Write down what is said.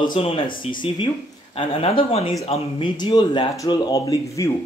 Also known as CC view, and another one is a mediolateral oblique view,